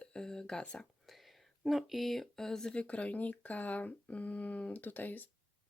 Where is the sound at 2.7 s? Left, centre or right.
Left.